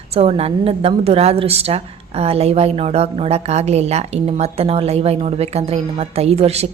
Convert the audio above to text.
So ನಮ್ಮ ದುರಾದೃಷ್ಟ, ಲೈವಾಗಿ ನೋಡೋಕ್ಕಾಗಲಿಲ್ಲ. ಇನ್ನು ಮತ್ತೆ ನಾವು ಲೈವಾಗಿ ನೋಡಬೇಕಂದ್ರೆ ಇನ್ನು ಮತ್ತೆ 5 ವರ್ಷಕ್ಕೆ.